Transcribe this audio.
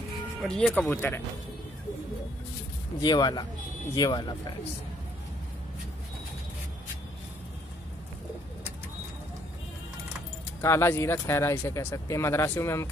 और ये कबूतर है, ये वाला फ्रेंड्स, काला जीरा खैरा इसे कह सकते हैं, मद्रासियों में हम।